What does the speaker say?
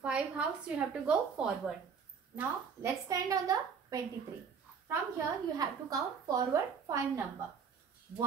5 house you have to go forward. Now let's stand on the 23. From here you have to count forward 5 number.